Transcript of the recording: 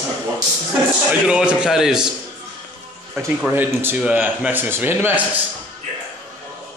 I don't know what the plan is. I think we're heading to Maximus. Are we heading to Maximus? Yeah.